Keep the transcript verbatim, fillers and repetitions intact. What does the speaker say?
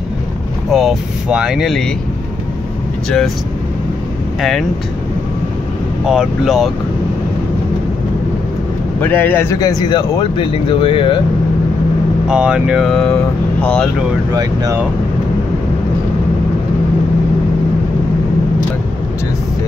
Oh, finally, we just end our blog. But as you can see, the old buildings over here on uh, Hall Road right now. But just